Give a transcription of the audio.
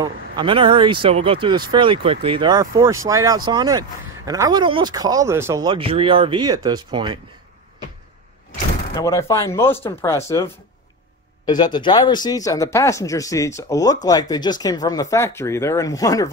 I'm in a hurry, so we'll go through this fairly quickly. There are 4 slide outs on it, and I would almost call this a luxury RV at this point. Now, what I find most impressive is that the driver's seats and the passenger seats look like they just came from the factory. They're in wonderful